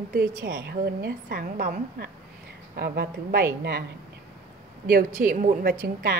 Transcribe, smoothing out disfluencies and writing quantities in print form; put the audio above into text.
Tươi trẻ hơn nhé, sáng bóng ạ. Và thứ bảy là điều trị mụn và trứng cá.